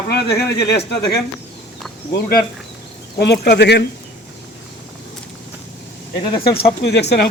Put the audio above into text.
আপনারা দেখেন, এই যে লেজটা দেখেন, গরুটার কোমরটা দেখেন, এটা দেখছেন, সব কিছু দেখছেন।